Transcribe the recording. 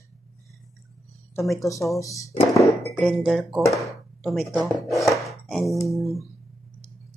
Tomato sauce. Blender ko. Tomato. And